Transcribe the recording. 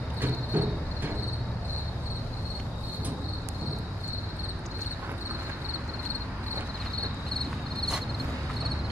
(no speech)